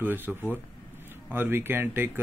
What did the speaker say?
H2SO4, or we can take